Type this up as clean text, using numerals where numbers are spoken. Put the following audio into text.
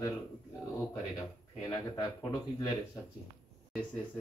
वो करेगा, फेना के तार फोटो खींच ले रे सब चीज। ऐसे ऐसे।